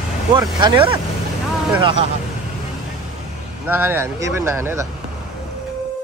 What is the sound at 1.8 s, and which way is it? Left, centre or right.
Speech, centre.